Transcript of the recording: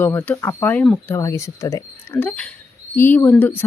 ಮತ್ತು ಅಪಾಯ ಮುಕ್ತವಾಗಿಸುತ್ತದೆ. ಅಂದರೆ ಈ ಒಂದು.